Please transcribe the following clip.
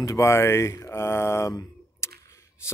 By